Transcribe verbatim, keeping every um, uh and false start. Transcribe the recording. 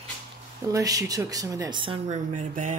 Unless you took some of that sunroom and made a bath.